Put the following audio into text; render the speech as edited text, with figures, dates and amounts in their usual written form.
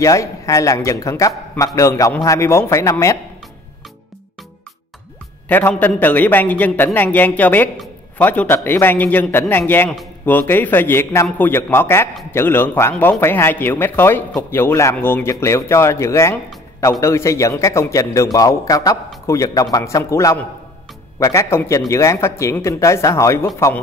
Giới, hai làn dừng khẩn cấp, mặt đường rộng 24,5 m. Theo thông tin từ Ủy ban Nhân dân tỉnh An Giang cho biết, Phó Chủ tịch Ủy ban Nhân dân tỉnh An Giang vừa ký phê duyệt 5 khu vực mỏ cát, trữ lượng khoảng 4,2 triệu mét khối, phục vụ làm nguồn vật liệu cho dự án đầu tư xây dựng các công trình đường bộ, cao tốc khu vực đồng bằng sông Cửu Long và các công trình dự án phát triển kinh tế xã hội quốc phòng.